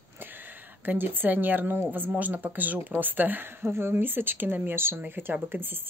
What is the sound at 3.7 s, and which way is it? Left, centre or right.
Speech, right.